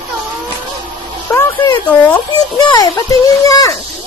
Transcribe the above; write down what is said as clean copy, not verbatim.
Bakit? Oh, cute nga eh. Patingin niya.